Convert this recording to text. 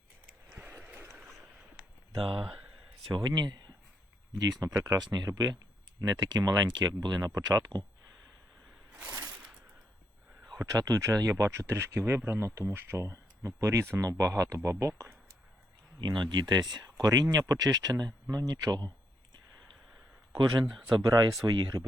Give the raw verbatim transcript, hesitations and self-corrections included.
Да, сьогодні дійсно прекрасні гриби, не такі маленькі, як були на початку. Хоча тут вже я бачу трішки вибрано, тому що, ну, порізано багато бабок, іноді десь коріння почищене, ну нічого. Кожен забирає свої гриби.